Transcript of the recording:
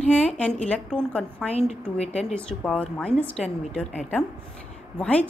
है an electron confined to a 10⁻¹० metre atom, why.